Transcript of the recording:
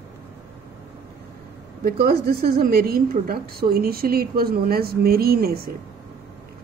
Because this is a marine product, so initially it was known as marine acid.